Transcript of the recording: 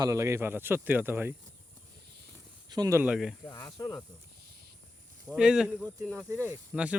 ভালো লাগে এই পাড়া, সত্যি কথা ভাই, সুন্দর লাগে। আসো না তো। এই যে করছি নাসিরে। নাসির।